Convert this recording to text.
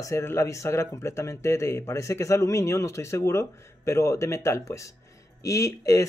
Hacer la bisagra completamente de, parece que es aluminio, no estoy seguro, pero de metal pues. Y